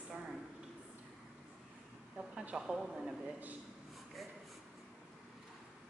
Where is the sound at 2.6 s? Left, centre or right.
Centre.